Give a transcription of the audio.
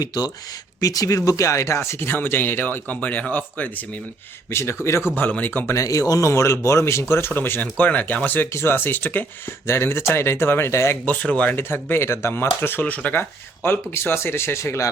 তো পৃথিবীর বুকে আর এটা আছে কিনা আমি জানি না। এটা ওই কোম্পানি এখন অফ করে দিছে। মানে মেশিনটা খুব, এটা খুব ভালো, মানে কোম্পানি এই অন্য মডেল বড় মেশিন করে, ছোটো মেশিন এখন করে না আর কি। আমার কিছু আছে স্টকে, যারা এটা নিতে চান এটা নিতে পারবেন। এটা 1 বছরের ওয়ারেন্টি থাকবে। এটার দাম মাত্র 1600 টাকা। অল্প কিছু আছে, এটা শেষ হয়ে গেলে।